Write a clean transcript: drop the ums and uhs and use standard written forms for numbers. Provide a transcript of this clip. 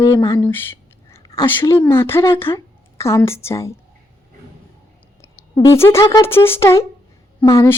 মানুষ আসলে মাথা রাখার কাঁধ চায়। বেঁচে থাকার চেষ্টায় মানুষ।